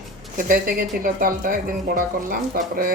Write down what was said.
সে বেঁচে গেছিলো তালটা, একদিন বড়া করলাম। তারপরে।